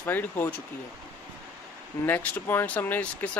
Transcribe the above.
हो चुकी है। नेक्स्ट पॉइंट्स हमने इसके साथ।